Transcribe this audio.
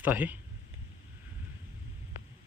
आहे.